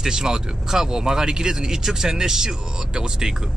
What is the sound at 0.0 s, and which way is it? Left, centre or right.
Speech, right.